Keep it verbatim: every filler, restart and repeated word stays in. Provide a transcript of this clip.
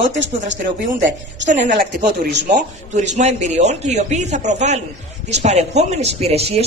Που δραστηριοποιούνται στον εναλλακτικό τουρισμό, τουρισμό εμπειριών και οι οποίοι θα προβάλλουν τις παρεχόμενες υπηρεσίες.